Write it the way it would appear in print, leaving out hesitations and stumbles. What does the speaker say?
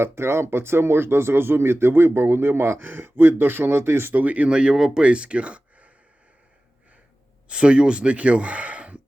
Трампа. Це можна зрозуміти. Вибору нема. Видно, що натиснули і на європейських союзників.